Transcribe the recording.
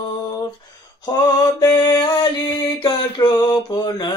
ཧོ་བེ་ཨ་ལི་ཀ་སློབ་པོ་ན།